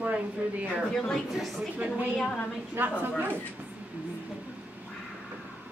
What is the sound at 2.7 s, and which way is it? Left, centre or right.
Speech, right.